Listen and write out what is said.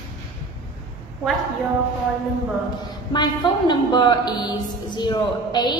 What's your phone number? My phone number is 08.